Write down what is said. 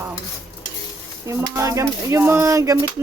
Yung mga gamit.